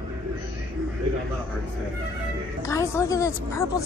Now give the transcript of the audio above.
They got a lot of art stuff. Guys, look at this purple.